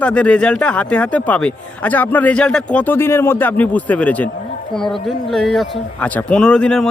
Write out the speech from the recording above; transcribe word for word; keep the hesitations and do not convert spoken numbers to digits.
তাদের রেজাল্টটা হাতে হাতে পাবে। আচ্ছা, আপনার রেজাল্টটা কত দিনের মধ্যে আপনি বুঝতে পেরেছেন? পনেরো দিন লেগে গেছে। আচ্ছা, পনেরো দিনের মধ্যে।